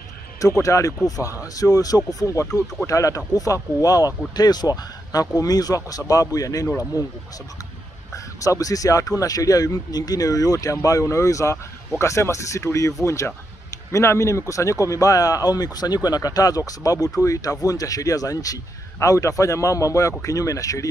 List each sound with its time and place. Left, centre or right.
0.4 s a man's voice: left